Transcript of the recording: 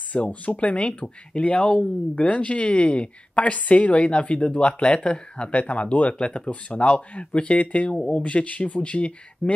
Suplemento, ele é um grande parceiro aí na vida do atleta, atleta amador, atleta profissional, porque ele tem o objetivo de